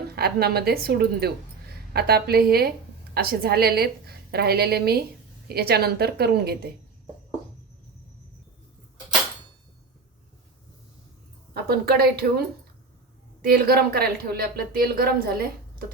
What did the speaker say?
आरणामध्ये सोडून देऊ. आता आपले हे असे झालेले आहेत, राहिलेले मी याच्यानंतर करून घेते. आपण कढई ठेवून तेल गरम करायला ठेवले. आपलं तेल गरम झाले तर.